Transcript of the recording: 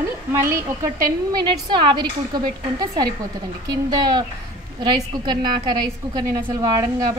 మళ్ళీ ఒక 10 మినిట్స్ ఆవిరి కుడకబెట్టుకుంటే సరిపోతుందండి. కింద రైస్ కుక్కర్, నాకు రైస్ కుక్కర్ నేను అసలు వాడను కాబట్టి.